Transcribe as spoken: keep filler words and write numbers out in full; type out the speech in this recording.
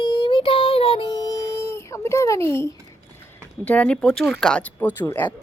মিঠাই রানী, মিঠাই রানী, মিঠাই রানী প্রচুর কাজ, প্রচুর। এত।